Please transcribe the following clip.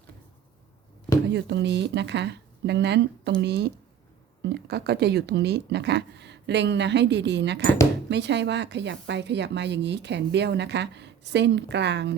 เขาอยู่ตรงนี้นะคะ ดังนั้นตรงนี้ ก็จะอยู่ตรงนี้นะคะ เล็งนะให้ดีๆนะคะ ไม่ใช่ว่าขยับไปขยับมาอย่างนี้แขนเบี้ยวนะคะ เส้นกลาง